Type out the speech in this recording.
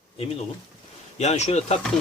Emin olun. Yani şöyle taktığınız